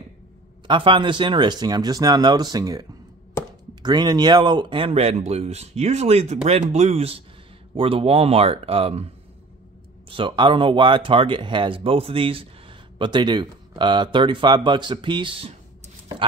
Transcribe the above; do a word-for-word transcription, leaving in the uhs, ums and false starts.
I find this interesting. I'm just now noticing it. Green and yellow and red and blues. Usually the red and blues were the Walmart. Um, so I don't know why Target has both of these, but they do. Uh, thirty-five bucks a piece.